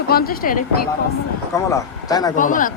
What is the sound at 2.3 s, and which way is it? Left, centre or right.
Speech, left.